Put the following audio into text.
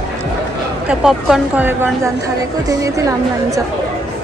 त्यहाँ popcorn collect गर्न जान थालेको, त्यहाँदेखि यति लामो लाइन छ।